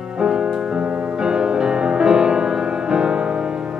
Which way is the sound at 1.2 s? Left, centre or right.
Right.